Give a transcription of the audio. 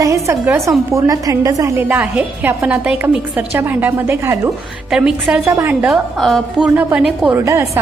हे सगळं संपूर्ण थंड झालेलं आहे. हे आपण आता एका मिक्सरच्या भांड्यामध्ये घालू. तर मिक्सरचं भांडं पूर्णपणे कोरडं असावं.